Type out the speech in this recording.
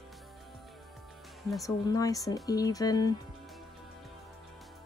And that's all nice and even.